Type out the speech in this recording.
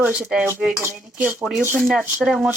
ഒഴിച്ചിട്ടാണ് ഉപയോഗിക്കുന്നത്. എനിക്ക് പൊടിയുപ്പിന്റെ അത്ര അങ്ങോട്ട്.